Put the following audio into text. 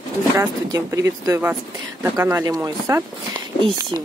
Здравствуйте, приветствую вас на канале Мой сад. И